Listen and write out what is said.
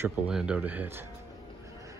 Triple Lando to hit.